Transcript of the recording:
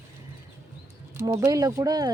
மொபைலில் கூட.